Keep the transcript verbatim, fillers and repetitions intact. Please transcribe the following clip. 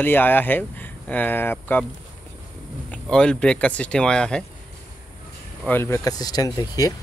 आया है आपका ऑयल ब्रेक का सिस्टम आया है। ऑयल ब्रेक का सिस्टम देखिए।